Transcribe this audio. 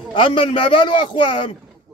اما ما باله اقوام.